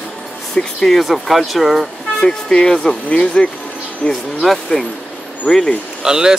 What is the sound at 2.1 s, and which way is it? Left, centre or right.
Speech, centre.